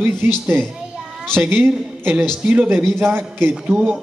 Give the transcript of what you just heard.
Tú hiciste, seguir el estilo de vida que tú